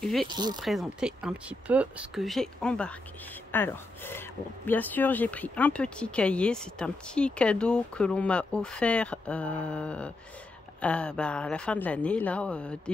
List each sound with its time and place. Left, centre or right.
0.0 s speech: centre
0.3 s speech: centre
0.6 s speech: centre